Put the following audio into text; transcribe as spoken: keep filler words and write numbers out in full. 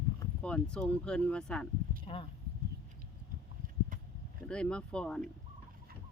ฟ้อนส่งเพิ่นว่าซั่น ค่ะ ก็เลยมาฟ้อน